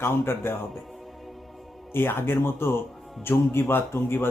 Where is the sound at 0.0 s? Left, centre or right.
Left.